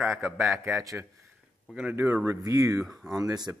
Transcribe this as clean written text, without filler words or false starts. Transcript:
Tracker back at you. We're going to do a review on this